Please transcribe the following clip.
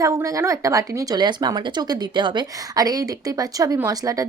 থাকুক না কেন একটা বাটি নিয়ে চলে আসবে আমার কাছে, ওকে দিতে হবে। আর এই দেখতেই পাচ্ছ আমি মশলাটা।